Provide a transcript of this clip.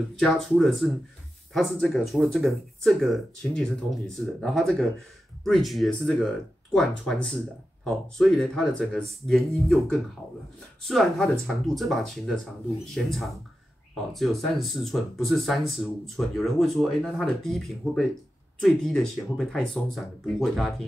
加除了是它是这个，除了这个琴颈是通体式的，然后它这个 bridge 也是这个贯穿式的，好，所以呢，它的整个连音又更好了。虽然它的长度，这把琴的长度弦长，只有34寸，不是35寸。有人会说，哎，那它的低频会不会最低的弦会不会太松散了？不会，大家听。